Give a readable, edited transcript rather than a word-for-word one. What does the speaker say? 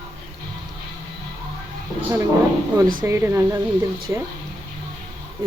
பாருங்கள், ஒரு சைடு நல்லா வெந்துடுச்சு.